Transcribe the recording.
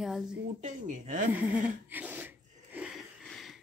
कूटेंगे हैं।